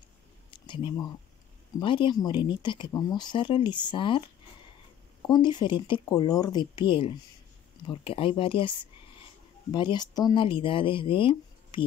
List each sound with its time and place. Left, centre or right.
0.5 s a sound: centre
1.8 s speech: centre
5.2 s speech: centre